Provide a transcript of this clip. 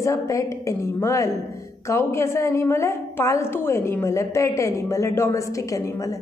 A pet animal. Cow कैसा animal है? पालतू एनिमल है, पेट एनिमल है, डोमेस्टिक एनिमल है।